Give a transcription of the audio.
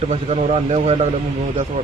भाषिकांवर अन्याय व्हायला लागला मुंबईमध्ये असं वाटतं.